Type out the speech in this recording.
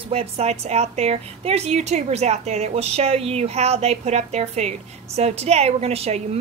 Websites out there. There's YouTubers out there that will show you how they put up their food. So today we're going to show you